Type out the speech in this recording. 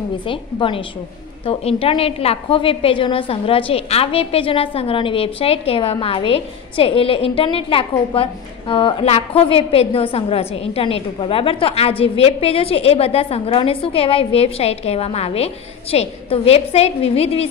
વિશે ભણીશું. તો ઇન્ટરનેટ લાખો વેબ પેજોનો સંગ્રહ છે. આ વેબ પેજોના સંગ્રહને વેબસાઇટ કહેવામાં આવે છે. એટલે ઇન્ટરનેટ લાખો ઉપર લાખો વેબ પેજનો સંગ્રહ છે ઇન્ટરનેટ ઉપર, બરાબર? તો આ જે વેબ પેજો છે એ બધા સંગ્રહને શું કહેવાય? વેબસાઇટ કહેવામાં આવે છે. તો વેબસાઇટ વિવિધ